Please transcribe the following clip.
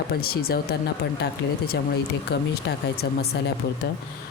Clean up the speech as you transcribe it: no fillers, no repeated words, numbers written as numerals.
आपण शिजवताना पण टाकलेले, त्याच्यामुळे इथे कमीच टाकायचं मसाल्यापुरतं.